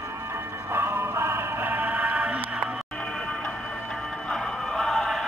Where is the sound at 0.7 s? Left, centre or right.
Right.